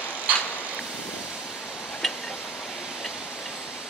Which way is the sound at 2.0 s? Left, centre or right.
Centre.